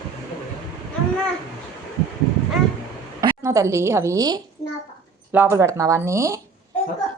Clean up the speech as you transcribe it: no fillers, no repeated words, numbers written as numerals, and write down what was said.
తల్లి అవి లోపల పెడుతున్నావా అన్నీ?